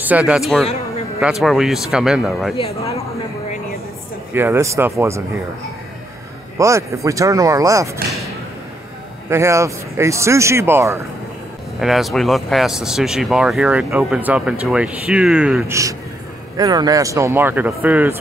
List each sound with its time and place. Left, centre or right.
0.0 s speech: centre
2.5 s speech: centre
4.3 s speech: centre
6.6 s speech: centre
9.3 s speech: centre